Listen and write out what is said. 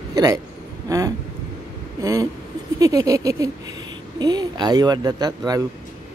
Right. Huh? Ayo, adda ta, drive.